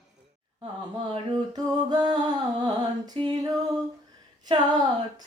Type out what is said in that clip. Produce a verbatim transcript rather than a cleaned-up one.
আমারও তো গান ছিল সাত।